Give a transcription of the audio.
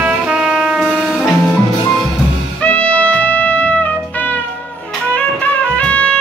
(no speech)